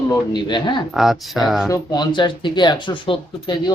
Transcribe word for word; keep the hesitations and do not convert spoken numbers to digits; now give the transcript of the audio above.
Load নিবে। হ্যাঁ, আচ্ছা, একশো পঞ্চাশ থেকে একশো সত্তর কেজি।